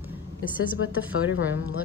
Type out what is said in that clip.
This is what the PhotoRoom